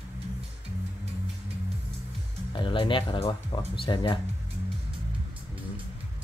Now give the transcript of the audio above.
Đây, nó lấy nét rồi đó các bác cùng xem nha.